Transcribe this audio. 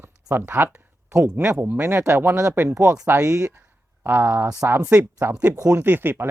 สันทัดถุงเนี่ยผมไม่แน่ใจว่าน่าจะเป็นพวกไซส์30 30คูณ40อะไร